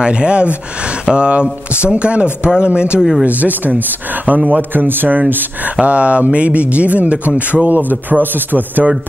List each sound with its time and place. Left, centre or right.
0.0 s speech: right
3.0 s speech: centre
3.3 s speech: right
5.8 s speech: right